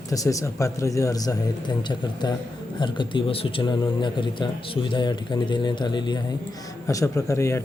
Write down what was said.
तसेच अपात्र जे अर्ज आहेत त्यांच्याकरता हरकती व सूचना नोंदण्याकरिता सुविधा या ठिकाणी देण्यात आलेली आहे. अशा प्रकारे या.